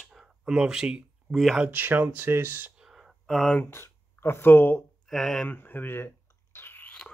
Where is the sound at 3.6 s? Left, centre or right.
Left.